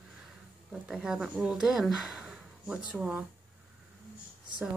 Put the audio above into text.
But they haven't ruled in what's wrong. So.